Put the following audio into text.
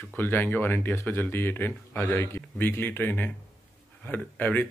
खुल जाएंगे और NTS पे जल्दी ये ट्रेन आ जाएगी। वीकली ट्रेन है, हर एवरी।